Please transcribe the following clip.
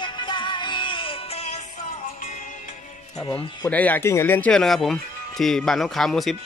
ครับผมผู้ใดอยากกินก็เรียนเชิญนะครับผมที่บ้านหนองขามหมู่10